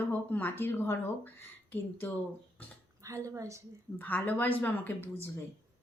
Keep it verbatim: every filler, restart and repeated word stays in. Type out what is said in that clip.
হোক, মাটির ঘর হোক, কিন্তু ভালোবাসবে, ভালোবাসবে, আমাকে বুঝবে।